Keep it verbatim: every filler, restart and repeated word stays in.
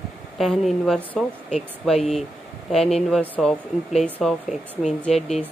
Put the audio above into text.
Tan inverse of x by a. Tan inverse of, in place of x means z is.